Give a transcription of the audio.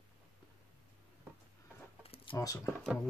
Awesome. Well,